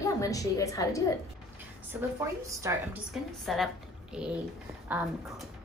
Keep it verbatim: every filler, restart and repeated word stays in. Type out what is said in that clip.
Yeah, I'm gonna show you guys how to do it. So before you start, I'm just gonna set up a um,